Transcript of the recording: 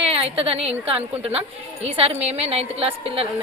అవుతుందని ఇంకా అనుకుంటున్నాం. ఈసారి మేమే 9th class పిల్లలు.